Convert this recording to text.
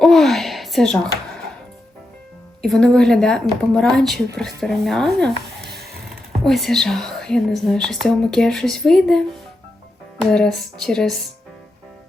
Ой, це жах. І воно виглядає помаранчеве, просто румяна. Ой, це жах. Я не знаю, що з цього макіяжу щось вийде. Зараз через.